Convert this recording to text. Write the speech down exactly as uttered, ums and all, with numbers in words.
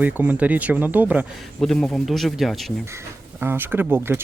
Коментарі, чи вона добра, будемо вам дуже вдячні. А, шкрибок для